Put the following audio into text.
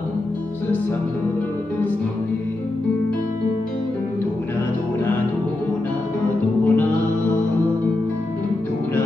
The summer's night. Duna, Duna, Duna, Duna, Duna.